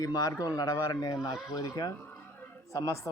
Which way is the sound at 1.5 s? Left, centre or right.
Left.